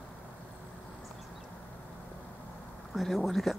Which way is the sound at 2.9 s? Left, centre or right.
Centre.